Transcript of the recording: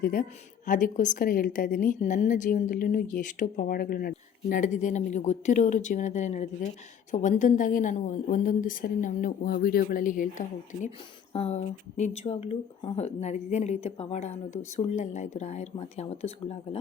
ಇದೆ. ಅದಕ್ಕೋಸ್ಕರ ಹೇಳ್ತಾ ಇದ್ದೀನಿ, ನನ್ನ ಜೀವನದಲ್ಲೂ ಎಷ್ಟೋ ಪವಾಡಗಳು ನಡೆದಿದೆ, ನಮಗೆ ಗೊತ್ತಿರೋರು ಜೀವನದಲ್ಲಿ ನಡೆದಿದೆ. ಸೊ ಒಂದೊಂದಾಗಿ ನಾನು ಒಂದೊಂದು ಸರಿ ನಾನು ವೀಡಿಯೋಗಳಲ್ಲಿ ಹೇಳ್ತಾ ಹೋಗ್ತೀನಿ. ನಿಜವಾಗ್ಲೂ ನಡೆದಿದೆ, ನಡೆಯುತ್ತೆ ಪವಾಡ ಅನ್ನೋದು ಸುಳ್ಳಲ್ಲ. ಇದು ರಾಯರ ಮಾತು ಯಾವತ್ತೂ ಸುಳ್ಳಾಗಲ್ಲ.